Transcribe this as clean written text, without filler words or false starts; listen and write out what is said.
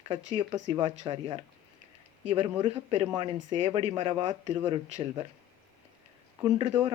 கச்சியப்ப சிவாச்சாரியார். இவர் முருகப்பெருமானின் சேவடி மறவா திருவருட்செல்வர். குன்றுதோர்.